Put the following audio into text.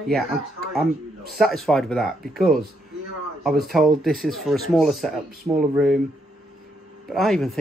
Yeah, I'm satisfied with that because I was told this is for a smaller setup, smaller room, but I even think